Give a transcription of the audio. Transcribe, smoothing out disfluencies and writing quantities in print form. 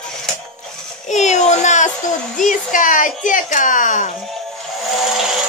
И у нас тут дискотека.